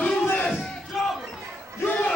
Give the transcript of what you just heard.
Do this. You